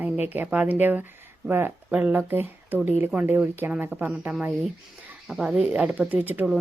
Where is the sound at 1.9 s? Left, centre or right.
Right.